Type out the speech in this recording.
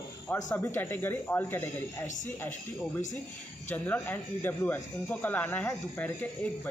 और सभी category, all category, SC, ST, OBC, general and EWS, उनको कल आना है दोपहर के 1 बजे।